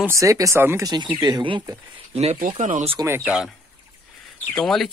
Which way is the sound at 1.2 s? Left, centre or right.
Right.